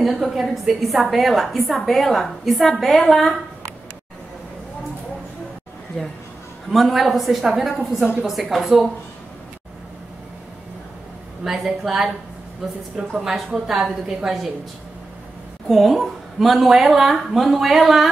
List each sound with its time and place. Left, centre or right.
0.0 s a woman's voice: centre
6.0 s a woman's voice: centre
11.4 s a woman's voice: centre
13.2 s a woman's voice: centre
14.0 s a woman's voice: centre
15.7 s a woman's voice: centre